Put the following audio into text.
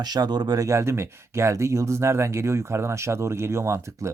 Aşağı doğru böyle geldi mi? Geldi. Yıldız nereden geliyor? Yukarıdan aşağı doğru geliyor, mantıklı.